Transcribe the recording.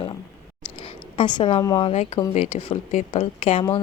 আসসালামু আলাইকুম beautiful people, কেমন